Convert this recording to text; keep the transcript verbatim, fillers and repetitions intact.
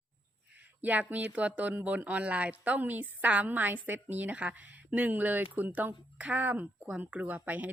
อยากมีตัวตนบนออนไลน์ต้องมี สาม mindset นี้นะคะ หนึ่งเลยคุณต้องข้ามความกลัวไปให้